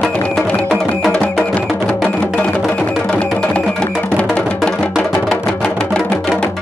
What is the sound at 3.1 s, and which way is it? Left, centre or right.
Music, centre.